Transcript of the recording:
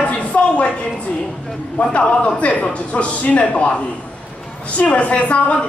钱所有的金钱，阮兜我都制作一出新的大戏。4月初3，阮伫。